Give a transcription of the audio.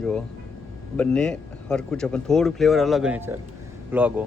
જો, બંને સરખું છે, પણ થોડું ફ્લેવર અલગ છે લોગો.